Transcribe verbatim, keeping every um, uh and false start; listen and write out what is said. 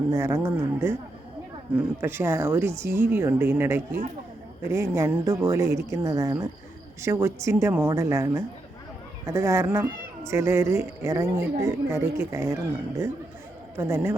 ഇറങ്ങുന്നുണ്ട്. പക്ഷേ ഒരു ജീവിയുണ്ട് ഇതിനിടയ്ക്ക്, ഒരു ഞണ്ട് പോലെ ഇരിക്കുന്നതാണ്. പക്ഷെ ഒച്ചിന്റെ മോഡലാണ്. അത് കാരണം ചിലർ ഇറങ്ങിയിട്ട് കരയ്ക്ക് കയറുന്നുണ്ട്. ഇപ്പം തന്നെ.